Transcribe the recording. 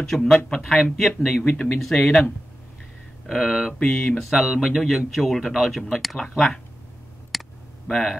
ចំណុចបន្ថែមទៀតនៃវីតាមីន C ហ្នឹង។ ពីម្សិលមិញនោះយើងចូលទៅដល់ចំណុចខ្លះខ្លះ បាទ។